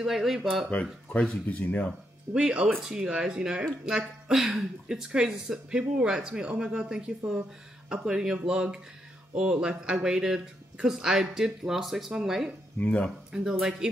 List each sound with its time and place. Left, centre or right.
0.0 s speech: centre
1.0 s speech: centre
2.3 s speech: centre
12.8 s speech: centre
13.3 s speech: centre